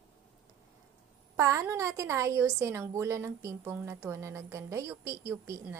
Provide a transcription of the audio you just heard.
Paano natin aayusin ang bola ng pingpong na to na nagganda yupi-yupi na?